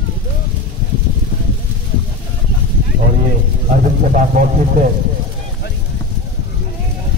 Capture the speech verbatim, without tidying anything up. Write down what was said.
और ये अरविंद के पास बॉल फिर से।